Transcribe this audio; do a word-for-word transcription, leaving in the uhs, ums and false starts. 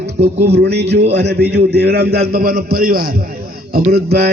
ખૂબ ખૂબ ઋણી છું. અને બીજું, દેવરામદાસ બાબાનો પરિવાર, અમૃતભાઈ.